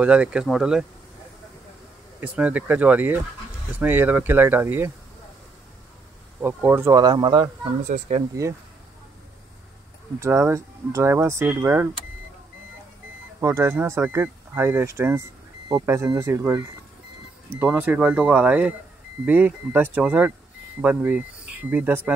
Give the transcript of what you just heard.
2021 model है। इसमें दिक्कत जो आ रही है, इसमें एयरबैग की लाइट आ रही है और कोड जो आ रहा है हमारा, हमने इसे स्कैन किए। Driver seat belt protection circuit high resistance और passenger seat belt, दोनों सीट बेल्टों का आ रहा है B 1064 1B, B 10।